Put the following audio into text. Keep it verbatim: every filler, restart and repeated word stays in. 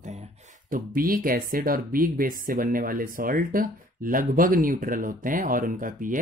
हैं। तो weak acid और वीक बेस से बनने वाले सॉल्ट लगभग न्यूट्रल होते हैं और उनका पीएच।